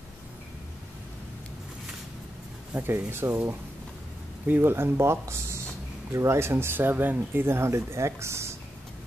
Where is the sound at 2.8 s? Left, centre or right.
Right.